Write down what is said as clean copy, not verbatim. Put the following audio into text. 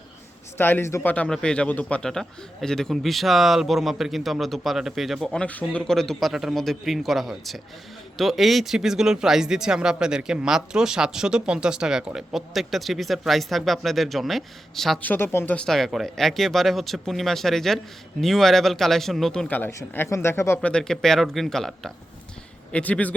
Stylish dupatta আমরা পেয়ে যাব। দোপাট্টাটা এই যে দেখুন, বিশাল বড় মাপের কিন্তু আমরা দোপাট্টাটা পেয়ে যাব। অনেক সুন্দর করে দোপাট্টাটার মধ্যে প্রিন্ট করা হয়েছে। তো এই থ্রি পিসগুলোর প্রাইস দিচ্ছি আমরা আপনাদেরকে মাত্র 750 টাকা করে। প্রত্যেকটা থ্রি পিসের প্রাইস থাকবে আপনাদের জন্য 750 টাকা করে। একেবারে হচ্ছে পূর্ণিমা শাড়িজের new arrival collection, নতুন কালেকশন। এখন দেখাবো আপনাদেরকে প্যারট গ্রিন কালারটা। এই থ্রি পিসগুলো।